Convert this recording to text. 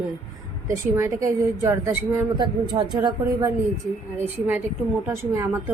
তো সিমাইটাকে ওই জর্দা সিমাইয়ের মতো একদম ঝরঝরা করেই বানিয়েছি। আর এই সিমাইটা একটু মোটা সিমাই, আমার তো।